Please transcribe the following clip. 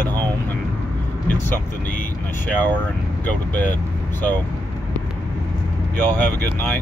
Home and get something to eat and a shower and go to bed. So y'all have a good night.